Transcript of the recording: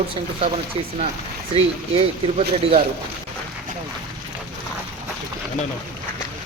శంకుస్థాపన చేసిన శ్రీ ఏ తిరుపతి రెడ్డి గారు.